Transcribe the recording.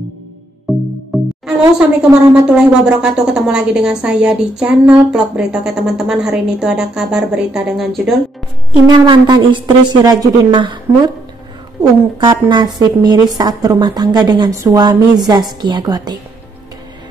Halo, assalamualaikum warahmatullahi wabarakatuh. Ketemu lagi dengan saya di channel Vlog Berita. Oke teman-teman, hari ini tuh ada kabar berita dengan judul Email mantan istri Sirajuddin Mahmud ungkap nasib miris saat berumah tangga dengan suami Zaskia Gotik.